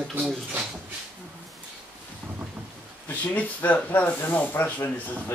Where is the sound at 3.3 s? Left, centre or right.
Left.